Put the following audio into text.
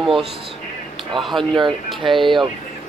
Almost 100K of